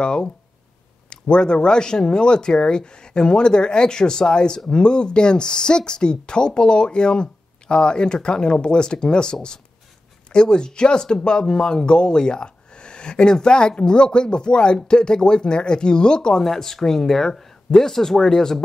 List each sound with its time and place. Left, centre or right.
0.0 s speech: left
16.4 s speech: centre